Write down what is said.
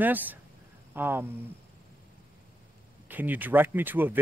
This? Can you direct me to a